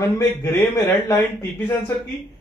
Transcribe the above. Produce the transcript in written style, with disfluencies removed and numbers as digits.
में ग्रे में red line TP sensor की।